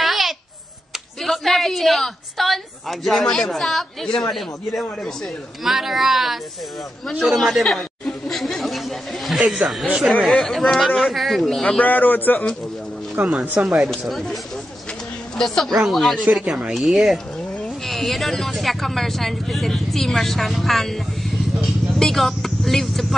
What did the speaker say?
6:30. Stunts. Give them a demo. Give them a demo. Give them a demo. Madaras. Show them a demo. Exam. Show them a demo. I brought out something. Come on, somebody do something. Wrong way. Show the camera. Yeah. Yeah, you don't know, see a commercial and represent Team Russian and big up Live to